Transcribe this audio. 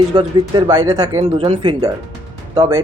গজ বৃত্তের বাইরে থাকেন দুজন ফিল্ডার। তবে